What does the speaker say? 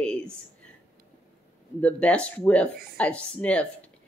The best whiff I've sniffed.